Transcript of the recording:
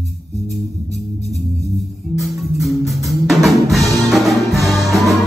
(no speech)